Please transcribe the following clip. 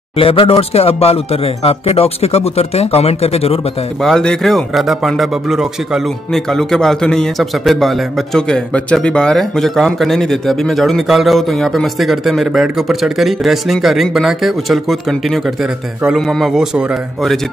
लेब्राडोर्स के अब बाल उतर रहे हैं, आपके डॉग्स के कब उतरते हैं कमेंट करके जरूर बताएं। बाल देख रहे हो, राधा पांडा, बबलू, रॉक्सी, कालू। नहीं कालू के बाल तो नहीं है, सब सफेद बाल है, बच्चों के है। बच्चा भी बाहर है, मुझे काम करने नहीं देते। अभी मैं झाड़ू निकाल रहा हूँ तो यहाँ पे मस्ती करते हैं, मेरे बेड के ऊपर चढ़कर ही रेसलिंग का रिंग बना के उछल कूद कंटिन्यू करते रहते हैं। कालू मामा वो सो रहा है और ये।